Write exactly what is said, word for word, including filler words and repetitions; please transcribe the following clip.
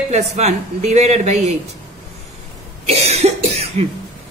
Plus one divided by eight.